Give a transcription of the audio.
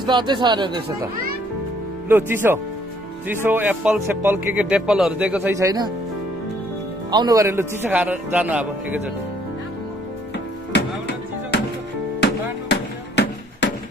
अझै छ अरे रहेछ त। लु चिसो चिसो एप्पल सेप्पल के के डेप्पलहरू दिएको छै छैन? आउनु गरे लु चिसो खाएर जानु अब एकैचोटि।